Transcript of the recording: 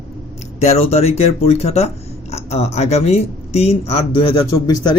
13 তারিখের পরীক্ষাটা আগামী 3/8/2024 তারিখ।